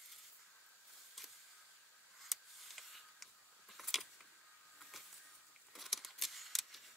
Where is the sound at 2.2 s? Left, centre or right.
Centre.